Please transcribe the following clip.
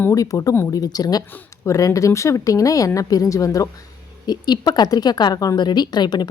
மூடி போட்டு மூடி வச்சுருங்க. ஒரு 2 நிமிஷம் விட்டிங்கன்னா எண்ணெய் பிரிஞ்சு வந்துடும். இப்போ கத்திரிக்காய் காரக்குழம்பு ரெடி. ட்ரை பண்ணி.